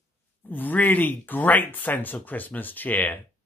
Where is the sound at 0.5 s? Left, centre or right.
Left.